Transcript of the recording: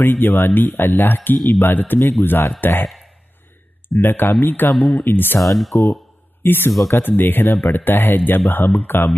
अपनी जवानी अल्लाह की इबादत में गुजारता है। नाकामी का मुंह इंसान को इस वक्त देखना पड़ता है जब हम।